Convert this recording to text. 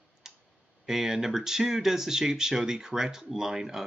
And number two, does the shape show the correct line of